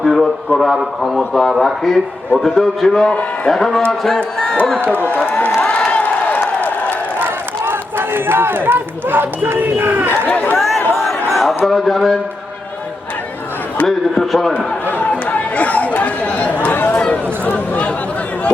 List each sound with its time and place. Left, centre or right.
0.0 s a sound: centre
0.8 s a man's voice: centre
4.8 s speech: right
5.0 s speech: left
5.5 s crowd: left
6.0 s a sound: left
7.2 s speech: right
10.2 s speech: left
10.9 s crowd: centre
13.8 s a man's voice: centre
14.9 s chatter: left
17.0 s speech: left